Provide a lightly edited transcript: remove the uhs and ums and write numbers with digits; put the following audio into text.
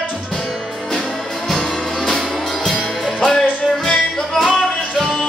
Placed a wreath upon his